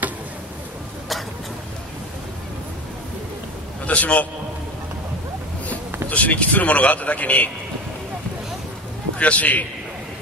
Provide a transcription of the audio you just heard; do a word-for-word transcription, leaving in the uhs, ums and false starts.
私も今年に期するものがあっただけに悔しい。